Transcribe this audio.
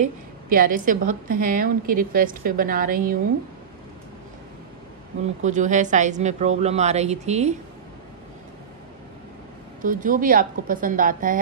प्यारे से भक्त हैं, उनकी रिक्वेस्ट पे बना रही हूँ। उनको जो है साइज़ में प्रॉब्लम आ रही थी, तो जो भी आपको पसंद आता है।